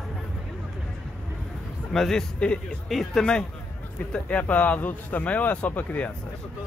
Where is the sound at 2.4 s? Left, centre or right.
Left.